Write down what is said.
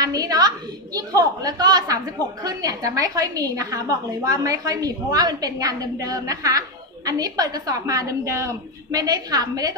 ณนี้เนาะ26 แล้วก็ 36 ขึ้นเนี่ยจะไม่ค่อยมีนะคะ บอกเลยว่าไม่ค่อยมีเพราะว่ามันเป็นงานเดิมๆนะคะ อันนี้เปิดกระสอบมาเดิมๆ ไม่ได้ทำไม่ได้